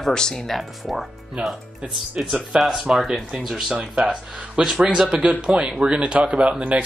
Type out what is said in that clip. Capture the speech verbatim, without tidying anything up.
Seen that before. No, it's it's a fast market and things are selling fast. Which brings up a good point we're gonna talk about in the next.